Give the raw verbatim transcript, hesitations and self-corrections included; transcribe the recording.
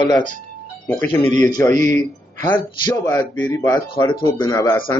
موقعی که می‌ری یه جایی، هر جا باید بری باید کارتو به نوع.